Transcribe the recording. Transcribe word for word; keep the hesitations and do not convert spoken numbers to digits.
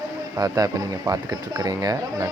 அதை தான் இப்போ நீங்கள் பார்த்துக்கிட்டு இருக்கிறீங்க. நான்.